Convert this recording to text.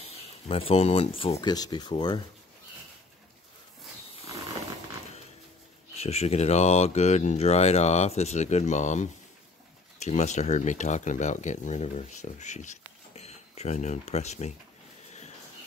My phone wouldn't focus before. So she'll get it all good and dried off. This is a good mom. She must have heard me talking about getting rid of her, so she's trying to impress me.